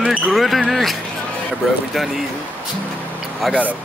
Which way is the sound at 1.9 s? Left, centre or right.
Centre.